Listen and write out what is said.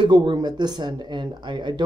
Wiggle room at this end, and I don't.